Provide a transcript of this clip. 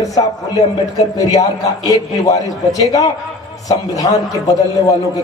बिरसा, फुले, अंबेडकर, पेरियार का एक भी वारिस बचेगा, संविधान के बदलने वालों के।